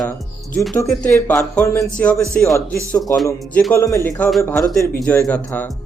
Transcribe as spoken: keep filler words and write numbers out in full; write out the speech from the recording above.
যুদ্ধক্ষেত্রে এর পারফরমেন্সই হবে সেই অদৃশ্য কলম, যে কলমে লেখা হবে ভারতের বিজয়গাথা।